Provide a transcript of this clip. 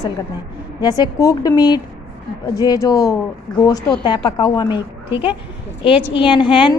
करते हैं। जैसे कुक्ड मीट, ये जो गोश्त होता है पका हुआ मीट, ठीक है। HEN, हैन।